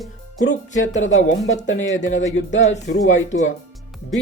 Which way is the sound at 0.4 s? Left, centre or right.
Left.